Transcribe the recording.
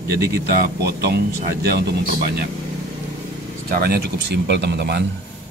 Jadi kita potong saja untuk memperbanyak. Caranya cukup simpel teman-teman.